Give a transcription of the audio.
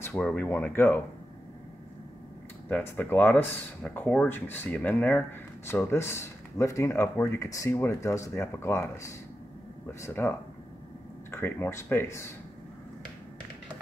Where we want to go. That's the glottis, the cords, you can see them in there. So this lifting upward, you can see what it does to the epiglottis. Lifts it up to create more space.